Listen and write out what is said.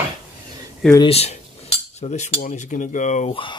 Here it is. So this one is going to go.